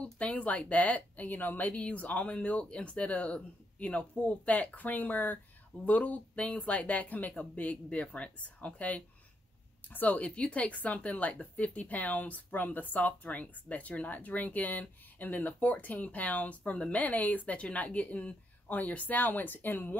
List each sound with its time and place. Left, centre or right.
0.0 s speech: left
10.2 s speech: left